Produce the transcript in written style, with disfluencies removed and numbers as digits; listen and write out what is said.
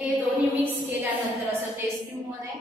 हे दोन्ही मिक्स केल्यानंतर असं टेस्ट ट्यूब मध्ये.